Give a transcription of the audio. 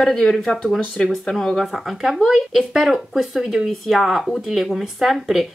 Spero di avervi fatto conoscere questa nuova cosa anche a voi e spero questo video vi sia utile come sempre.